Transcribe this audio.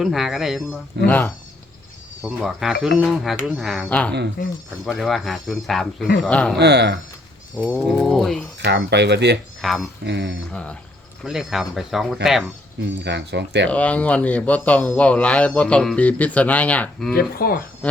05ก็ได้เห็นบ่ ผมบอก501 505 เพิ่นบ่ได้ว่า503 02 เออ โอ้ โอ้ย ข้ามไปวะดิ ขาม อืม มันเลยขามไปสองแต้ม กลางสองแต้ม แต่ว่างวดนี้บ่ต้องเว้าหลายบ่ต้องตีปริศนายาก เจ็บคอ